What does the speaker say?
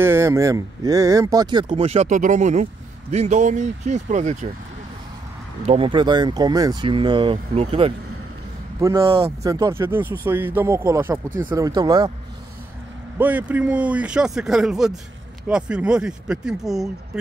E M, E M pachet, cum își ia tot românul, din 2015. Domnul Preda e în comenzi și în lucrări. Până se întoarce dânsul să-i dăm ocol așa puțin, să ne uităm la ea. Bă, e primul X6 care îl văd la filmări pe timpul.